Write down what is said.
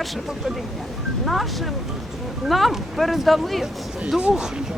Старше покоління. Нам передали дух.